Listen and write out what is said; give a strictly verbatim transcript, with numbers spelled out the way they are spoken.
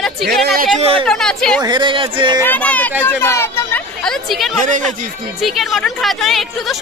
Chicken আছে, mutton আছে। ও হেরে গেছে, মানতে চাইছে না। একদম না। আচ্ছা, চিকেন হেরে গেছিস তুই। চিকেন মটন খাওয়ার জন্য একটু তো।